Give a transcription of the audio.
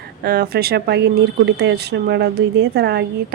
Fresh up ಆಗಿ ನೀರು ಕುಡಿತಾ ಯೋಚನೆ ಮಾಡೋದು, ಇದೇ ಥರ ಆಗಿ.